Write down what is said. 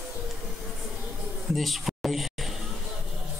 This file.